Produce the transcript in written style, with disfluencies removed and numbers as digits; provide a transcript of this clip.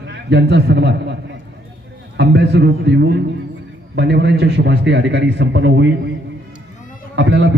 यांचा सन्मान आंब्याचं रूप देऊन मान्यवरांच्या शुभहस्ते या ठिकाणी संपन्न होईल. आपल्याला.